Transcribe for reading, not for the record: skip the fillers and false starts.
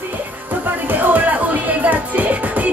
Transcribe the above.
더 빠르게 올라 우리의 가치.